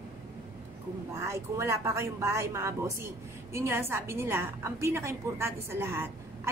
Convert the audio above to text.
Kung bahay. Kung wala pa kayong bahay, mga bossing, yun nga sabi nila, ang pinaka-importante sa lahat.